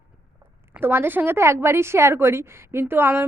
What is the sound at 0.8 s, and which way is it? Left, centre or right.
A woman's voice, right.